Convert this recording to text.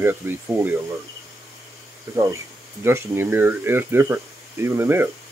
You have to be fully alert because dusting your mirror is different even in it.